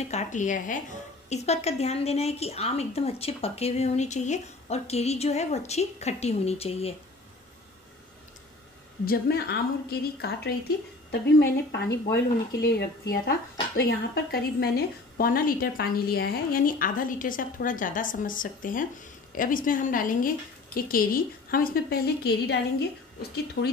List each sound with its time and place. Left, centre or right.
0.0 s a woman's voice: left
9.0 s a woman's voice: left